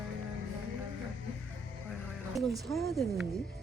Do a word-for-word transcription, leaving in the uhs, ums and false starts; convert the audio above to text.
이건 사야 되는데?